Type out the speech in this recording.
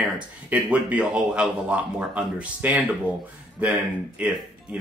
It would be a whole hell of a lot more understandable than if, you